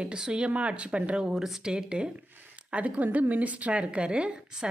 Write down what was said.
சுயமாக ஆட்சி பண்ணுற ஒரு ஸ்டேட்டு, அதுக்கு வந்து மினிஸ்டராக இருக்கார்.